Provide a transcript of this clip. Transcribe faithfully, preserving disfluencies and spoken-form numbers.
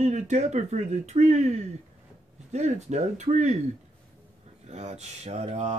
Need a topper for the tree. Then it's not a tree. God, shut up.